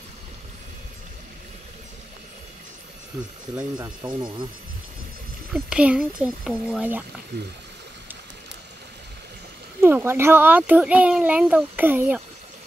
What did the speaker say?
Ừ, chỉ lấy đàn tàu nó. Cái phèn trên bùa vậy. Ừ. Nó có thao thứ đây lên tàu cười vậy.